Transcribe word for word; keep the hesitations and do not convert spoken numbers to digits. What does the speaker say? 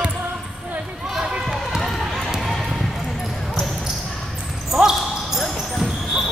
攞。